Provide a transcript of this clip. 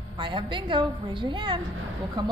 I have bingo, raise your hand. We'll come